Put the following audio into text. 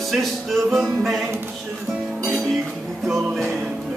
Sister of mansions with illegal.